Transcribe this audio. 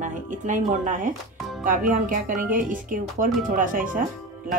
है, इतना ही मोड़ना है। तो अभी हम क्या करेंगे, इसके ऊपर भी थोड़ा सा ऐसा।